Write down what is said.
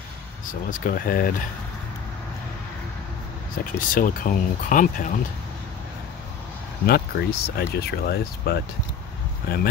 So let's go ahead. It's actually silicone compound, not grease, I just realized, but I'm